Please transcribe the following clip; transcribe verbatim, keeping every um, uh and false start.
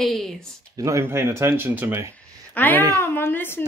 You're not even paying attention to me. I am. I'm listening.